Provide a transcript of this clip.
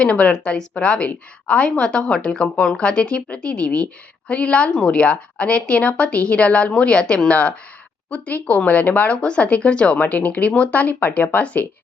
Number 48 પર આવેલ આઈ માતા હોટલ કમ્પાઉન્ડ ખાતેથી પ્રતિદેવી હરિલાલ મોરિયા અને તેના પતિ હીરાલાલ મોરિયા તેમના પુત્રી કોમલ અને બાળકો સાથે ઘર જવા માટે નીકળી મોતાલી પાટિયા પાસે.